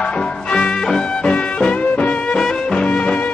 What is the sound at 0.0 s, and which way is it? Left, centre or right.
Music, centre.